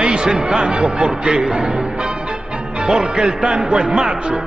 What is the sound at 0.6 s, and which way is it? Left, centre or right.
A man's voice, centre.